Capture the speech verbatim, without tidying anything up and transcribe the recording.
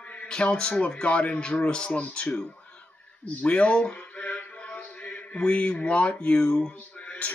Council of God in Jerusalem too. Will we want you